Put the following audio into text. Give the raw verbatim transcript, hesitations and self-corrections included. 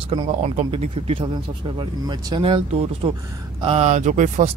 करूँगा on completing fifty thousand subscriber in my channel. तो दोस्तों आ, जो कोई फर्स्ट।